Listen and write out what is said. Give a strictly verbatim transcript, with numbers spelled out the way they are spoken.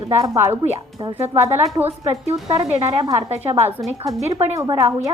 किरदार बाळगूया. दहशतवादाला ठोस प्रत्युत्तर देणाऱ्या भारताच्या बाजूने खंबीरपणे उभं राहूया.